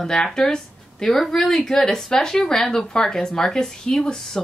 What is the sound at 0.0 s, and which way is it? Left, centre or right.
Speech, centre.